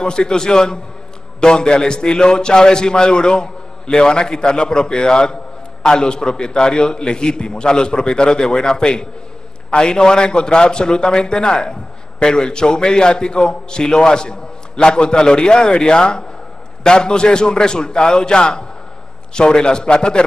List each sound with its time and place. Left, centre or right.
0.0 s a man's voice: left